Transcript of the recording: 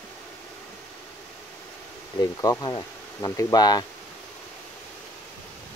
Liền cốt hết rồi, năm thứ ba.